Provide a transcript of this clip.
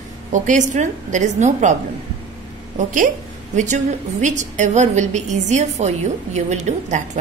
Okay student, there is no problem. Okay, whichever will be easier for you, you will do that one.